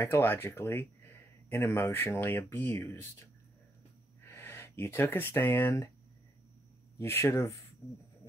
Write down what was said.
Psychologically and emotionally abused. You took a stand. You should have.